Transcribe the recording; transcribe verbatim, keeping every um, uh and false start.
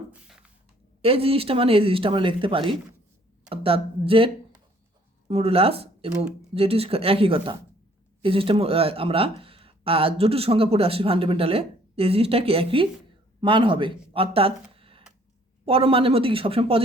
এই জিনিসটা মানে এই জিনিসটা আমরা লিখতে পারি, অর্থাৎ জেড মডুলাস এবং জেড স্কোয়ার একই কথা। এই জিনিসটা আমরা জটিল সংখ্যা পড়ে আসছি ফান্ডামেন্টালে, এই জিনিসটা কি একই মান হবে, অর্থাৎ পরম মানের মধ্যে কি সবসময় পজিটিভ।